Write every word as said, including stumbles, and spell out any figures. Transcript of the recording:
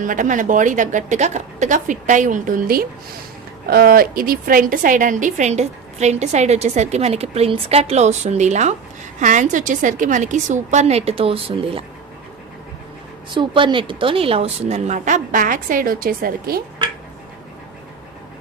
అనమాట. మన బాడీ తగ్గట్టుగా కరెక్ట్గా ఫిట్ అయి ఉంటుంది. ఆ, ఇది ఫ్రంట్ సైడ్ అండి. Front front side వచ్చేసరికి మనకి ప్రిన్స్ కట్లో వస్తుంది ఇలా. హ్యాండ్స్ వచ్చేసరికి మనకి సూపర్ నెట్తో వస్తుంది ఇలా. సూపర్ నెట్తో ఇలా వస్తుంది అనమాట. బ్యాక్ సైడ్ వచ్చేసరికి.